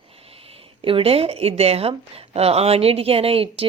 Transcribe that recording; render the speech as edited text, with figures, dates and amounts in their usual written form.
ഇവിടെ ഇദ്ദേഹം ആണിയടിക്കാനായിട്ട്.